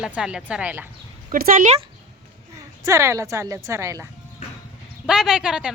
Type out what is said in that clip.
चालल्या चरायला. कुठं चालल्या? चरायला चालल्या, चरायला. बाय बाय करा त्यांना.